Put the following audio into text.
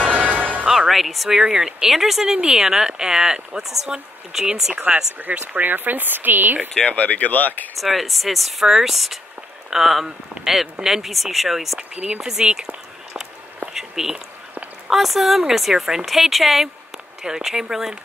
Alrighty, so we are here in Anderson, Indiana at, what's this one? The GNC Classic. We're here supporting our friend Steve. Heck yeah, buddy, good luck. So it's his first NPC show. He's competing in physique. Should be awesome. We're gonna see our friend Tay Che, Taylor Chamberlain.